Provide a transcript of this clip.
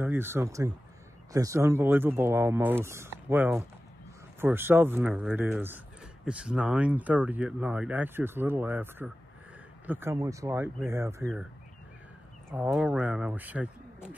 Tell you something that's unbelievable almost. Well, for a southerner it is. It's 9:30 at night. Actually, it's a little after. Look how much light we have here. All around. I will